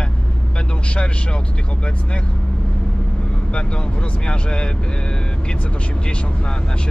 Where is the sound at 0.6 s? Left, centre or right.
Left.